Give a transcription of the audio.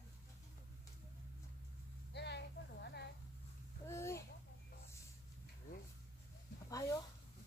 Đây này, có lửa này. Ui. Bao nhiêu?